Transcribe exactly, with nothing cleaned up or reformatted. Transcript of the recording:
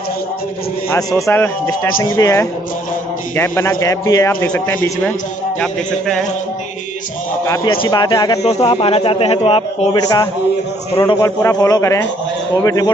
आज social distancing भी है, गैप बना गैप भी है, आप देख सकते हैं बीच में, ये आप देख सकते हैं। और काफ़ी अच्छी बात है। अगर दोस्तों आप आना चाहते हैं तो आप कोविड का प्रोटोकॉल पूरा फॉलो करें, कोविड रिपोर्ट।